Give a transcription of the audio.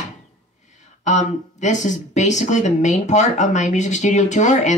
This is basically the main part of my music studio tour, and